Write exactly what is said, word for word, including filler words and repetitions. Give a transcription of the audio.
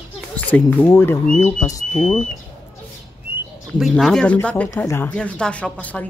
O Senhor é o meu pastor e nada me faltará. Vem ajudar a achar o passarinho.